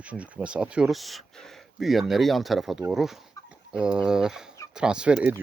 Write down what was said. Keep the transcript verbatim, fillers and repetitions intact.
Üçüncü kümese atıyoruz. Büyüyenleri yan tarafa doğru e, transfer ediyoruz.